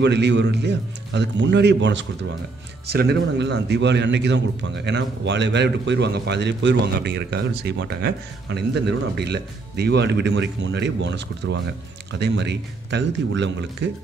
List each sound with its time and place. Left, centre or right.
0.0 s a man's voice: right